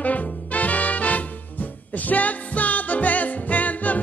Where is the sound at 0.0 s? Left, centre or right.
Left.